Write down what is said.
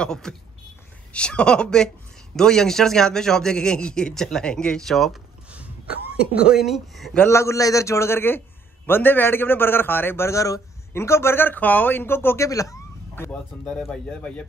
Shop पे दो youngsters के हाथ में शॉप देके गए, ये चलाएंगे शॉप। कोई नहीं, गल्ला गुल्ला इधर छोड़ करके बंदे बैठ के अपने बर्गर खा रहे हैं। बर्गर हो, इनको बर्गर खाओ, इनको कोके पिलाओ। बहुत सुंदर है भैया, भैया।